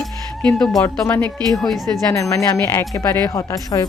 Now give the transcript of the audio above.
কিন্তু বর্তমানে কি হয়েছে জানেন, মানে আমি একেবারে হতাশ হয়ে